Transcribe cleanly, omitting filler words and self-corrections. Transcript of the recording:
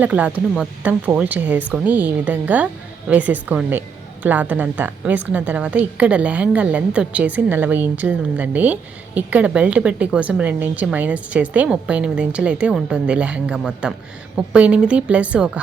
క్లాత్ను మొత్తం ఫోల్డ్ చేసేసుకొని ఈ విధంగా వేసేసుకోండి. క్లాత్నంతా వేసుకున్న తర్వాత ఇక్కడ లెహంగా లెంత్ వచ్చేసి 40 ఇంచులు ఉందండి. ఇక్కడ బెల్ట్ పెట్టి కోసం 2 ఇంచు మైనస్ చేస్తే 38 ఇంచులు అయితే ఉంటుంది లెహంగా మొత్తం. 38 ప్లస్ ఒక